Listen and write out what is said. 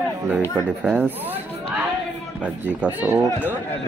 लवी का डिफेंस, भज्जी का शॉट।